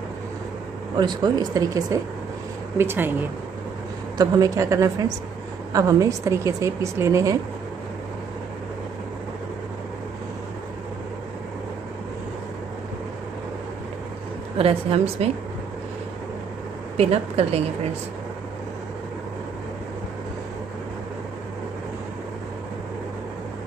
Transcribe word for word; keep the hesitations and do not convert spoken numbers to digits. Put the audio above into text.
और इसको इस तरीके से बिछाएंगे। तो अब हमें क्या करना है फ्रेंड्स, अब हमें इस तरीके से पीस लेने हैं और ऐसे हम इसमें पिन अप कर लेंगे फ्रेंड्स।